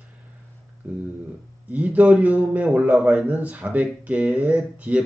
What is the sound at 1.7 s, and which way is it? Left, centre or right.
A man's voice, centre.